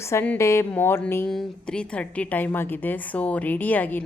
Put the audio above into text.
Sunday morning 3:30 time ಆಗಿದೆ. So ರೆಡಿಯಾಗಿ.